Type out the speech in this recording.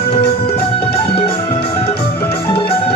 (no speech)